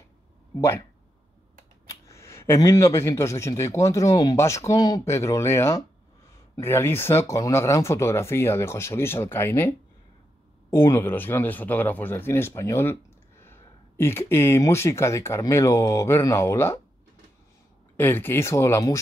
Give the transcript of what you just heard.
Bueno, en 1984, un vasco, Pedro Lea, realiza con una gran fotografía de José Luis Alcaine, uno de los grandes fotógrafos del cine español, y música de Carmelo Bernaola, el que hizo la música.